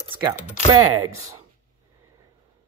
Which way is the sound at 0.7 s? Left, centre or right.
Right.